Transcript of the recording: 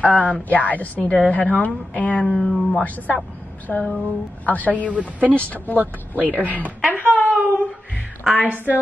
Yeah, I just need to head home and wash this out. So I'll show you the finished look later. I'm home. I still